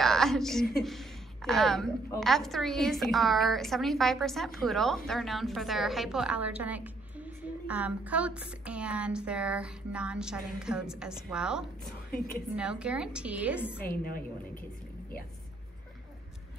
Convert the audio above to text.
Gosh. F3s are 75% poodle. They're known for their hypoallergenic coats and their non-shedding coats as well. No guarantees. I know you want to kiss me. Yes.